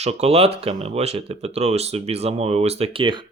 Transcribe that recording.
Шоколадками. Бачите, Петрович собі замовив ось таких.